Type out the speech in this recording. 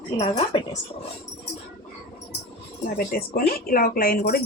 ఇలాగా పెట్టేసుకోవాలి. ఇలా పెట్టేసుకొని ఇలా ఒక లైన్ కూడా.